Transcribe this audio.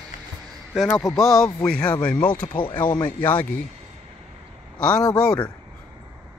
Then up above we have a multiple element Yagi on a rotor.